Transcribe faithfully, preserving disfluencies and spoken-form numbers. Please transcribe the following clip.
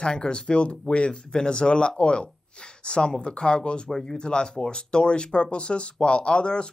Tankers filled with Venezuela oil. Some of the cargoes were utilized for storage purposes, while others